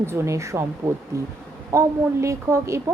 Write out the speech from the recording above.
জনের সম্পত্তি। অমর লেখক এবং।